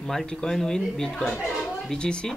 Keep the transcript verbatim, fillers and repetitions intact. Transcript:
Multicoin win bitcoin B T C.